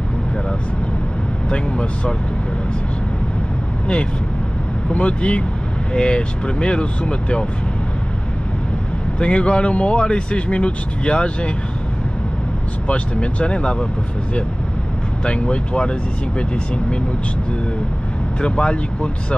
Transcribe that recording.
Com caraças. Tenho uma sorte do caraças. Enfim, como eu digo, é espremer o sumo até ao fim. Tenho agora 1 hora e 6 minutos de viagem. Supostamente já nem dava para fazer, porque tenho 8 horas e 55 minutos de trabalho e condução.